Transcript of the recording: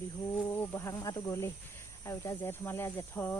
বিহু বহাগ মাহটো গ'লেই আৰু এতিয়া জেঠ সোমালে, জেঠৰ।